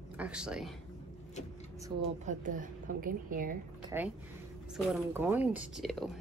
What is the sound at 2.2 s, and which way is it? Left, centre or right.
A woman's voice, right.